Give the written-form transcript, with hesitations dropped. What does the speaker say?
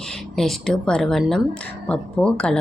Next పరవన్నం పప్పు.